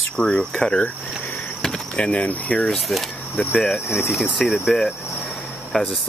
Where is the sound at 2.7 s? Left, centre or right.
Centre.